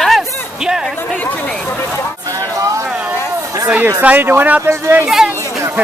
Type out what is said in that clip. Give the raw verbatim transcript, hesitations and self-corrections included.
Yes, yes. Let me get your name. So you're excited to win out there today? Yes.